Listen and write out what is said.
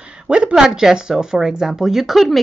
With black gesso, for example, you could